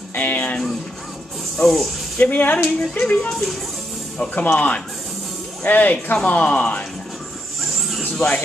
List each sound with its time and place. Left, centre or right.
0.1 s a sound: left
1.6 s speech: centre
2.1 s speech: left
3.2 s speech: centre
4.2 s speech: left
8.0 s music: centre